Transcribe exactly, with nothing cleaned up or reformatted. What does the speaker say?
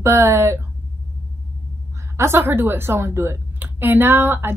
But I saw her do it, so I want to do it. And now I